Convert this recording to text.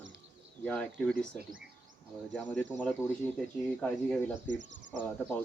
या ॲक्टिव्हिटीजसाठी, ज्यामध्ये तुम्हाला थोडीशी त्याची काळजी घ्यावी लागते. आता पाऊस.